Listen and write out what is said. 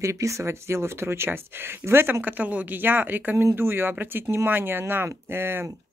Переписывать, сделаю вторую часть. В этом каталоге я рекомендую обратить внимание на